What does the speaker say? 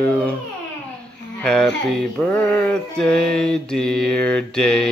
Happy birthday, dear Dave.